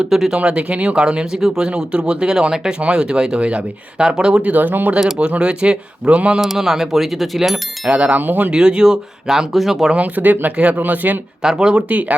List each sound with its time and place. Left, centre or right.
0.0 s speech: centre
0.3 s speech: right
1.0 s speech: centre
1.6 s speech: right
4.5 s speech: right
4.9 s speech: centre
6.4 s speech: centre
7.9 s speech: right
8.2 s speech: right
8.4 s speech: centre
9.5 s speech: centre
9.9 s speech: right
11.4 s speech: centre
11.9 s speech: right